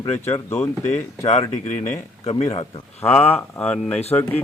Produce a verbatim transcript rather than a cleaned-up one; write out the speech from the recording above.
Temperature दोन ते चार डिग्रीने कमी राहतं. हा अ, नैसर्गिक.